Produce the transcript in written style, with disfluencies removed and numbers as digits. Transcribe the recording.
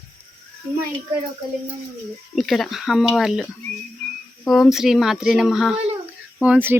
ఇక్కడ ఒక లింగం ఉంది. ఇక్కడ అమ్మవార్లు. ఓం శ్రీ మాత్రే నమః. ఓం శ్రీ.